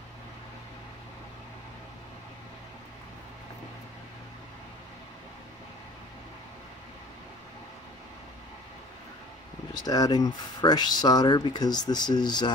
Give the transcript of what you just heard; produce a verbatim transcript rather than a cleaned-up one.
I'm just adding fresh solder because this is uh,